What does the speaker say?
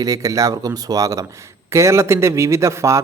എല്ലാവർക്കും സ്വാഗതം. കേരളത്തിന്റെ വിവിധ